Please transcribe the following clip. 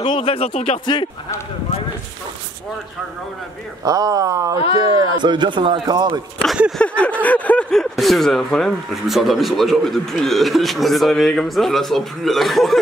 Gros, on te laisse dans ton quartier. Ah, ok. So just an alcoholic. Monsieur, vous avez un problème? Je me suis endormi sur ma jambe et depuis, je Vous êtes réveillé comme ça? Je la sens plus à la grande.